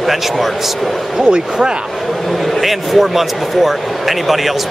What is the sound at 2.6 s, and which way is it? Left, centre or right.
Speech, centre.